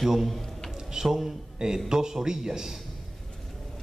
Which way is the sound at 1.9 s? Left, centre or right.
Centre.